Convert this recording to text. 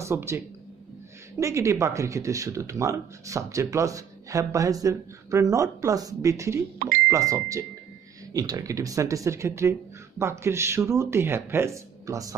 Object. Negative বাক্যের ক্ষেত্রে শুধু তোমার subject plus have বা হ্যাজের পরে not plus V3 plus object. Interrogative সেন্টেন্সের ক্ষেত্রে বাক্যের শুরুতে have, has plus.